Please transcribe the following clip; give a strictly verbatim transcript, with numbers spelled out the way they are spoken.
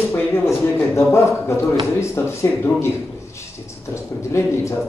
Появилась некая добавка, которая зависит от всех других частиц, от распределения.